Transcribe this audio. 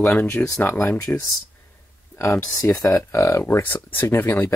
Lemon juice, not lime juice, to see if that works significantly better.